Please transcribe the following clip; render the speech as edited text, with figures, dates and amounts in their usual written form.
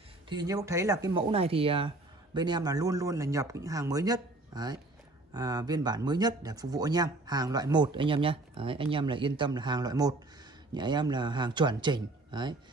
Thì như bác thấy là cái mẫu này thì bên em là luôn luôn là nhập những hàng mới nhất. Đấy. Phiên bản mới nhất để phục vụ anh em, hàng loại 1 anh em nhé. Đấy, anh em là yên tâm là hàng loại 1, nhà em là hàng chuẩn chỉnh. Đấy.